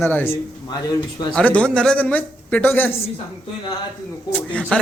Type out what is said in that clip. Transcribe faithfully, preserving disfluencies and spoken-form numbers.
आहेस. माझ्यावर विश्वास अरे दोन नर आहेत मग पेटव गॅस. मी सांगतोय ना, तू नको.